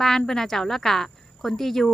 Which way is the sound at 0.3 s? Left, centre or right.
Centre.